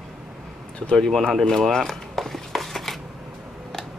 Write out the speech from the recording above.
To 3100 milliamp.